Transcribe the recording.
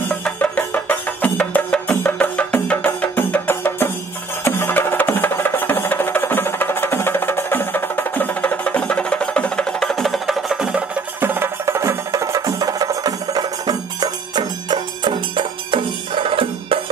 (no speech)